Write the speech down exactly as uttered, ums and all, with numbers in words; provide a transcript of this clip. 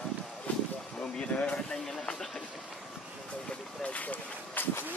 មើលមានទៅដេញណា។